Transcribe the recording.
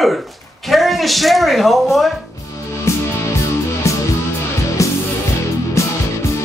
Caring is sharing, homeboy.